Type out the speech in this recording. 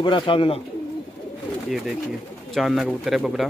बबरा चांदना। ये देखिए चांदना कबूतर है बबरा।